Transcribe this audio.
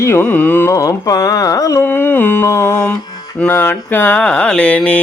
உண்ணோம் பாலுண்ணோம் நாட்காலே.